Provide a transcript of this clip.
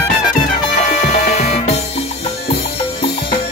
(no speech)